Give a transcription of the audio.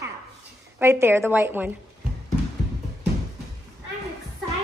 Right there, the white one. I'm excited.